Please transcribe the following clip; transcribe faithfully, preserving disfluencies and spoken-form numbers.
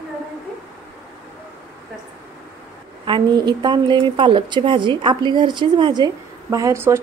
आणि इथं आणले मी पालकची भाजी, आपली घरचीच भाजी, बाहेर स्वच्छ.